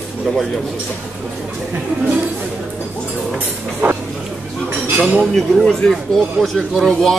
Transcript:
Давай я вже сам. Шановні друзі, хто хоче коровай.